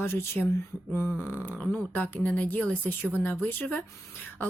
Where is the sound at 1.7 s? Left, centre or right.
Left.